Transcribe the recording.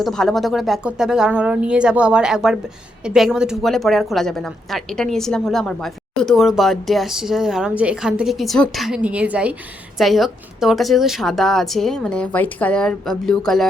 তো ভালো মতো করে প্যাক করতে হবে, কারণ হলো নিয়ে যাবো আবার একবার ব্যাগের মধ্যে ঢুকালে পরে আর খোলা যাবে না। আর এটা নিয়েছিলাম হলো আমার বয়ফ্রেন্ড, তো ওর বার্থডে আসছে, ভাবলাম যে এখান থেকে কিছু একটা নিয়ে যাই। যাই হোক, তো ওর কাছে তো সাদা আছে, মানে white colour, blue colour.